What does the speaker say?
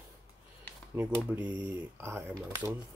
Ini gue beli AHM langsung.